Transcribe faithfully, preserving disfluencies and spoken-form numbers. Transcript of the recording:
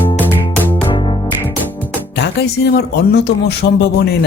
ঢাকাই সিনেমার অন্যতম সম্ভাবনী।